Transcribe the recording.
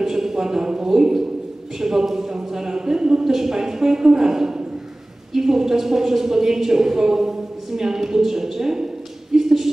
Przedkłada wójt, przewodnicząca rady lub też Państwo jako radni. I wówczas poprzez podjęcie uchwały zmian w budżecie jesteście